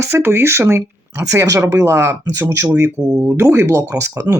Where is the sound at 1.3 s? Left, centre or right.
Right.